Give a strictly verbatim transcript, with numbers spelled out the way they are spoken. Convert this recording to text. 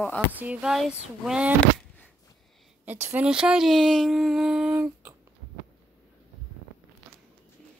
I'll see you guys when it's finished charging.